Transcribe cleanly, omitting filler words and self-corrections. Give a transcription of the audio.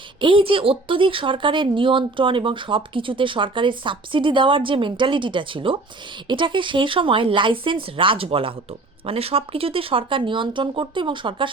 এই যে অত্যধিক সরকারের নিয়ন্ত্রণ এবং সব কিছুতে সরকারের সাবসিডি দেওয়ার যে মেন্টালিটিটা ছিল, এটাকে সেই সময় লাইসেন্স রাজ বলা হতো। মানে সব কিছুতে সরকার নিয়ন্ত্রণ করতো এবং সরকার।